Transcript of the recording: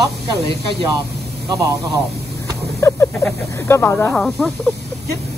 Cá liệt, cá giòn, cá bò, cá hộp. Có bò ra hộp. Chích.